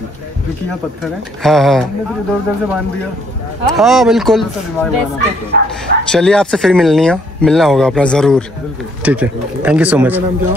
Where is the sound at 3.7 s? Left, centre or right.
Centre.